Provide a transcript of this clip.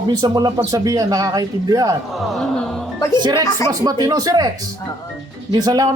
Minsan mo lang pagsabihan, nakakaintindihan. Pag Si Rex, mas matino si Rex. Minsan lang ako.